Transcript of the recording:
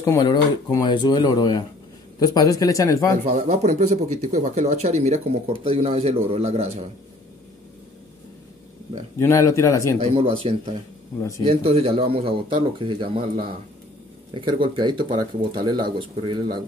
Como el oro, como se sube el oro, vea. Entonces, para eso es que le echan el fa. El fa. Va, por ejemplo, ese poquitico de fa que lo va a echar y mira cómo corta de una vez el oro, la grasa. Vea. De una vez lo tira al asiento. Ahí mismo lo asienta. Lo asienta. Y entonces ya le vamos a botar lo que se llama la... Hay que ir golpeadito para que botarle el agua, escurrirle el agua.